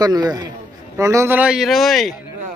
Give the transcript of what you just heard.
220.